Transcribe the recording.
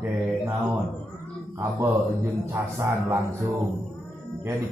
Naon kabel jeung casan langsung kayak di.